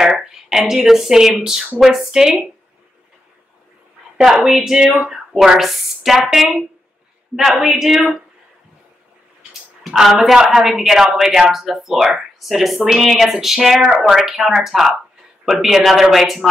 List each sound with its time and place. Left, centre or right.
0.5 s speech: centre
4.2 s a woman's voice: centre
9.4 s a sound: centre
10.4 s speech: centre
10.7 s a woman's voice: centre